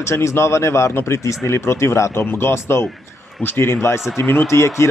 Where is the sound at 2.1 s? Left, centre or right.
Left.